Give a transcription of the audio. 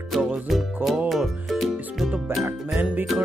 Tarzan car, इसमें तो Batman भी खड़ा।